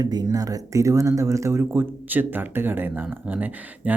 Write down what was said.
Dinner തിരുവനന്തപുരത്തെ ഒരു കൊച്ചു തട്ടുകടയിൽ നിന്നാണ്. അങ്ങനെ ഞാൻ.